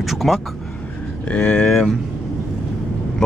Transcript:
מצ'וקמק.